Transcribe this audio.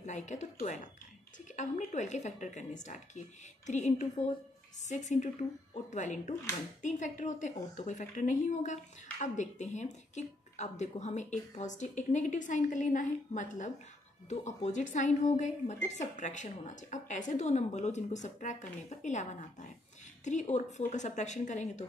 Multiply किया तो 12 आता है। ठीक है, अब हमने 12 के फैक्टर करने स्टार्ट किए, 3 इंटू 4, 6 इंटू 2 और 12 इंटू 1, तीन फैक्टर होते हैं और तो कोई फैक्टर नहीं होगा। अब देखते हैं कि अब देखो हमें एक पॉजिटिव एक नेगेटिव साइन का लेना है, मतलब दो अपोजिट साइन हो गए, मतलब सब्ट्रैक्शन होना चाहिए। अब ऐसे दो नंबर लो जिनको सब्ट्रैक्ट करने पर 11 आता है। 3 और 4 का सब्ट्रैक्शन करेंगे तो